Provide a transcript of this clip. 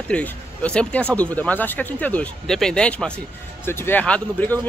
33. Eu sempre tenho essa dúvida, mas acho que é 32. Independente, mas assim, se eu tiver errado, não briga comigo.